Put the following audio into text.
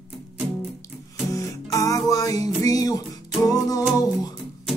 Água em vinho tornou.